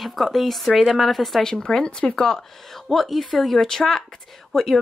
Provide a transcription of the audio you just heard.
I've got these three, they're manifestation prints. We've got what you feel you attract, what you